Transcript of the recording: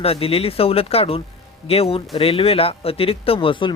दिलेली सवलत काढून घेऊन रेल्वेला अतिरिक्त महसूल.